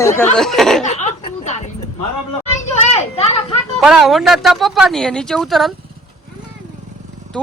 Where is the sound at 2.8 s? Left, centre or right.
Centre.